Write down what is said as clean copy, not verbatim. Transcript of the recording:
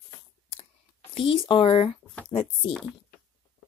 These are, let's see.